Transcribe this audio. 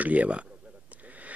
Žlijeva.